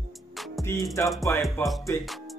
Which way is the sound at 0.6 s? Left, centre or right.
Centre.